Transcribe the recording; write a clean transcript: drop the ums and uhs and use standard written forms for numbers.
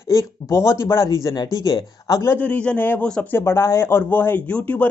एक बहुत ही बड़ा रीजन है, ठीक है। अगला जो रीजन है वो सबसे बड़ा है और वो है यूट्यूबर।